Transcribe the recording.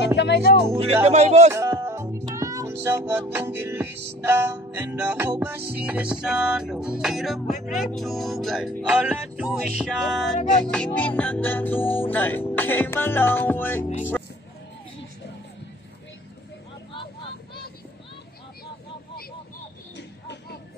Gamay daw. Dikit gamay, boss. Unsa ka tong gilista? And I hope I see the sun. Hirap with dugay. All I do is shine. Kay pinakatunay. Came a long way.